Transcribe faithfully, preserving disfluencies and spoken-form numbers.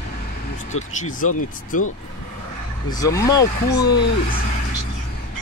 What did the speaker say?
Стърчи задницата. За малко.